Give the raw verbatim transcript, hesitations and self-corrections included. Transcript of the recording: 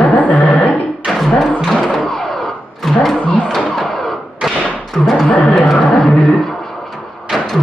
Vingt-cinq, vingt-six, vingt-six, vingt et un, vingt-deux.